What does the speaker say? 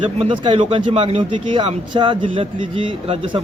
भाजपमधूनच काही लोकांची मागणी होती की आमच्या जिल्ह्यातली जी राज्यसभा.